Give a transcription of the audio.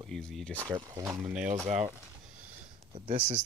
Easy, you just start pulling the nails out. But this is